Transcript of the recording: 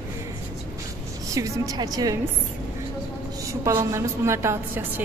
Şu bizim çerçevemiz. Şu balonlarımız, bunları dağıtacağız.